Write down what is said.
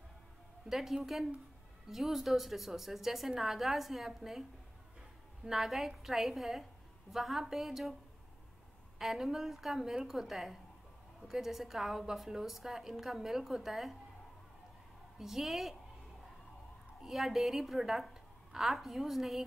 That you can use those resources. जैसे नागाज हैं अपने, नागा एक ट्राइब है, वहाँ पे जो एनिमल का मिल्क होता है, ओके, जैसे काउ बफलोज का, इनका मिल्क होता है, ये या डेयरी प्रोडक्ट आप यूज़ नहीं।